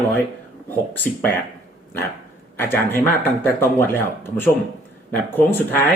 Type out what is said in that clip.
2568 นะครับ อาจารย์ให้มาตั้งแต่ต่องวดแล้วท่านผู้ชมนะครับ โค้งสุดท้าย